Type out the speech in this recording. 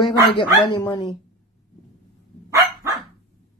We're gonna get money, money.